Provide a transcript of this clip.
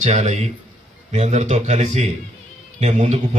చేయాలి. మీ అందరితో కలిసి నేను ముందుకు.